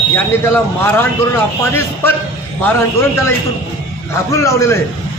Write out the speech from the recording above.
यांनी त्याला मारहाण करून, अपमानिस्पद मारहाण करून त्याला इथून हाकलून लावलेलं आहे.